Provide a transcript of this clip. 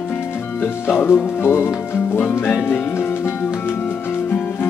The sorrowful were many.